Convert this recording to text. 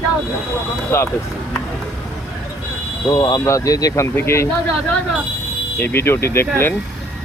খুদা হাফেজ। তো আমরা যে যেখান থেকেই এই ভিডিওটি দেখলেন।